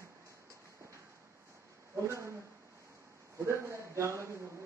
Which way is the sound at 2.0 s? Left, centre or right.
Right.